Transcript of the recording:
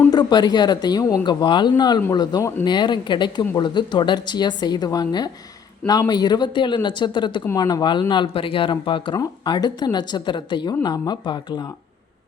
3 பரிகாரத்தையும் உங்கள் வாழ்நாள் முழுதும் நேரம் கிடைக்கும் பொழுது தொடர்ச்சியாக செய்து வாங்க. நாம் 27 நட்சத்திரத்துக்குமான வாழ்நாள் பரிகாரம் பார்க்குறோம். அடுத்த நட்சத்திரத்தையும் நாம் பார்க்கலாம்.